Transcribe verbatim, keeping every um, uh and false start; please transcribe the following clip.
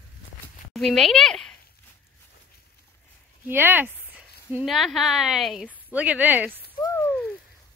We made it? Yes. Nice. Look at this. Woo.